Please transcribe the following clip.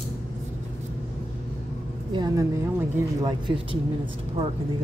Yeah, and then they only give you like 15 minutes to park, and they